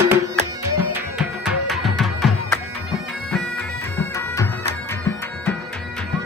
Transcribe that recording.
(no speech)